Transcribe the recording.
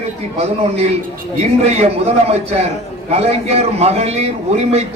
2011 இன்றைய முதலமைச்சர் கலைஞர் மகளிர் உரிமை.